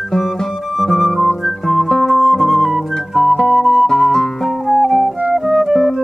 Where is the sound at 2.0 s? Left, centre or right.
Centre.